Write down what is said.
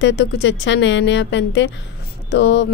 हैं तो कुछ अच्छा नया नया पहनते हैं। तो।